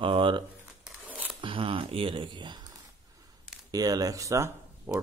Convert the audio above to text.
और हाँ ये देखिए, ये अलेक्सा।